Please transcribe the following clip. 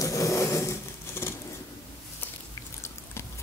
(no speech)